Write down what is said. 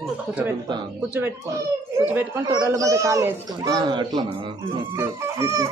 కూర్చోబెట్టుకోండి, కూర్చోబెట్టుకొని తొడల మీద కాళ్ళు వేసుకోండి. అట్లనా? ఓకే.